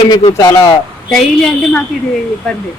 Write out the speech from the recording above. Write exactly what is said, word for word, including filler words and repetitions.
మీకు చాలా డైలీ అంటే మాకు ఇది ఇబ్బంది.